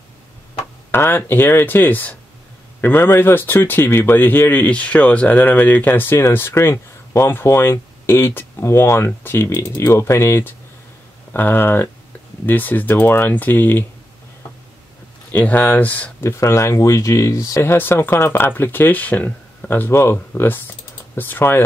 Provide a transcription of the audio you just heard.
And here it is. Remember, it was 2 TB, but here it shows, I don't know whether you can see it on screen, 1.81 TB. You open it, this is the warranty. It has different languages. It has some kind of application as well. Let's try that.